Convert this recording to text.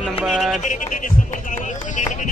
Number.